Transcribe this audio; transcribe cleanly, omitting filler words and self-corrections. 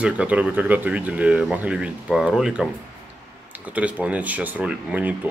Который вы когда-то видели, могли видеть по роликам, который исполняет сейчас роль монитора.